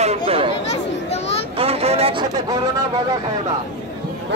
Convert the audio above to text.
দুজন একসাথে ঘুরো না, মজা খাও না।